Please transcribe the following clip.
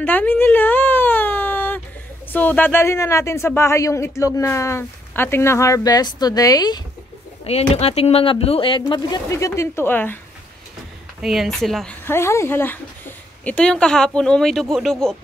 Ang dami nila. So, dadalhin na natin sa bahay yung itlog na ating na-harvest today. Ayan yung ating mga blue egg. Mabigat-bigat din to ah. Ayan sila. Ay, halay, hala. Ito yung kahapon. Oh, may dugo-dugo.